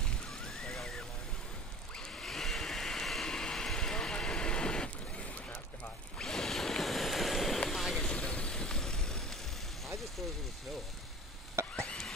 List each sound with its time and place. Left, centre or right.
0.0 s a sound: centre
2.0 s vacuum cleaner: centre
6.1 s a sound: centre
7.7 s vehicle: centre
8.1 s vehicle: centre
11.7 s stir: centre